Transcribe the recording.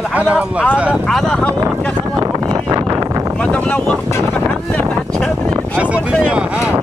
على هواك يا خلاف، ما دام نورت المحل بعد شبني.